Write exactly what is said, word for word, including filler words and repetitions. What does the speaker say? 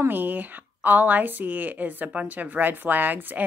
Me, all I see is a bunch of red flags.